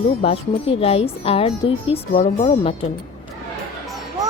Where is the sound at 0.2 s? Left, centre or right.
Left.